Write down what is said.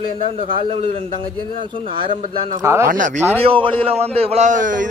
இந்த காலில் விழுகிறேன் தங்கச்சி நான் சொன்னேன் ஆரம்பத்தில். அண்ணா வீடியோ வழியில வந்து இவ்வளவு.